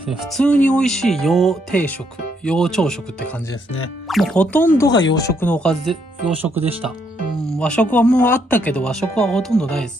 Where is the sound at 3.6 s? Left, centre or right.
Left.